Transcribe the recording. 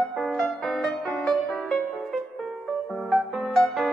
(no speech)